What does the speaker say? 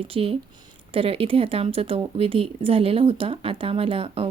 आहे. तर इथे आता आमचा तो विधी झालेला होता. आता आम्हाला.